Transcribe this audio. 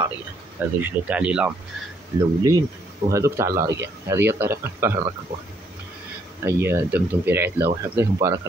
L'arrière. هذه رجلو تاع les lames الأولين وهذوك تاع l'arrière. هذه هي الطريقة كيفاه نركبوه. هيا دمتم في رعاية الله وحفظه، بارك.